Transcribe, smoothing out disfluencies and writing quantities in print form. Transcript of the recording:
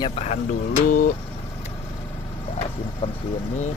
Tahan dulu. Kita simpan sini.